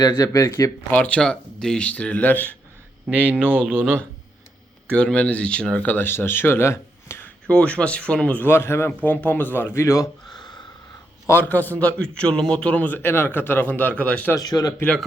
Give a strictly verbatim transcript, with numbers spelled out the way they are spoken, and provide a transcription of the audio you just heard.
İleride belki parça değiştirirler. Neyin ne olduğunu görmeniz için arkadaşlar. Şöyle yoğuşma sifonumuz var. Hemen pompamız var. Vilo. Arkasında üç yollu motorumuz en arka tarafında arkadaşlar. Şöyle plaka.